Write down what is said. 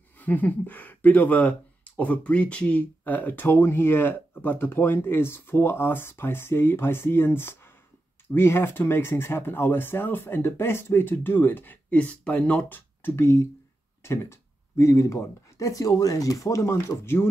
Bit of a preachy tone here, but the point is, for us Pisceans, we have to make things happen ourselves, and the best way to do it is by not to be timid. Really, really important. That's the overall energy for the month of June.